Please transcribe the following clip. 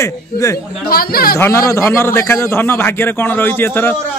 ଧନର ଦେଖାଯାଉ ଧନ ଭାଗ୍ୟରେ କଣ ରହିଛି ଏଥର।